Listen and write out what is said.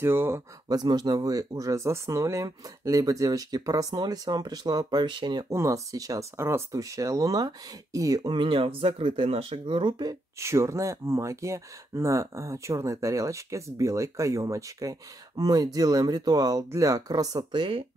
Все, возможно, вы уже заснули, либо, девочки, проснулись, вам пришло оповещение. У нас сейчас растущая луна, и у меня в закрытой нашей группе черная магия на черной тарелочке с белой каемочкой. Мы делаем ритуал для красоты.